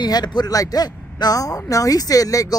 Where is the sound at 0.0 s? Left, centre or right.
Left.